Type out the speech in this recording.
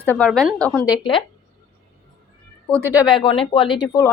পারবেন তখন দেখলে। প্রতিটা ব্যাগ অনেক কোয়ালিটিফুল।